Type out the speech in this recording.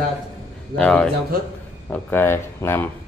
Rồi. Giao thức. Ok, 5.